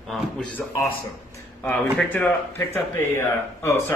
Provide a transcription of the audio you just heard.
Which is awesome. We picked up a, oh, sorry.